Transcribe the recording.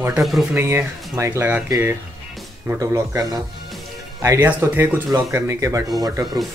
Waterproof नहीं है mic लगा के मोटो व्लॉग करना। आइडियाज़ तो थे कुछ व्लॉग करने के, बट वो वाटरप्रूफ।